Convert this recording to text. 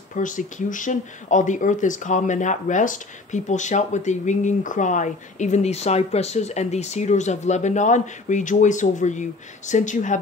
Persecution, all the earth is calm and at rest. People shout with a ringing cry. Even the cypresses and the cedars of Lebanon rejoice over you. Since you have